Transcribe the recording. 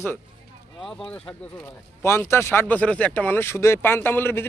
50-60 বছর হচ্ছে একটা মানুষ শুধু এই পান্তামূলের।